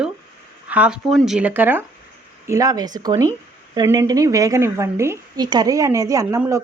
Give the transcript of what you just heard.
Half spoon జీలకర్ర ఇలా వేసుకొని రెండింటిని వేగనివ్వండి. ఈ కర్రీ అనేది అన్నంలో.